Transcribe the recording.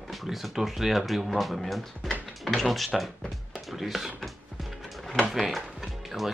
Por isso eu estou a reabri-lo novamente, mas não testei. Por isso, como vêem, ele.